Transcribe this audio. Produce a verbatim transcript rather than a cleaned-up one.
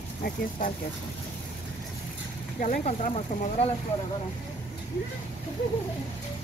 Aquí está el queso. Ya lo encontramos, como Dora la Exploradora.